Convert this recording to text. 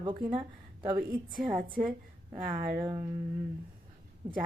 কি না, তবে ইচ্ছে আছে। আর।